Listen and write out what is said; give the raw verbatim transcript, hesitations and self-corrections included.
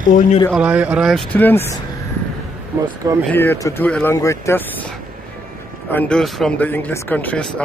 All newly arrived students must come here to do a language test, and those from the English countries.